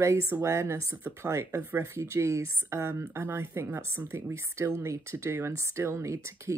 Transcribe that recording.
Raise awareness of the plight of refugees, and I think that's something we still need to do and still need to keep.